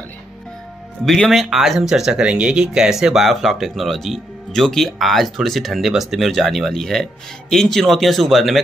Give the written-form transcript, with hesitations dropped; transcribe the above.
video में आज हम चर्चा करेंगे कि कैसे बायोफ्लॉक टेक्नोलॉजी, जो कि आज थोड़ी सी ठंडे बस्ते में जाने वाली है, इन चुनौतियों से उबरने में